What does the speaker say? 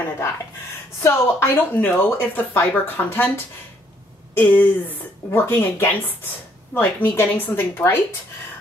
Gonna die. So I don't know if the fiber content is working against like me getting something bright.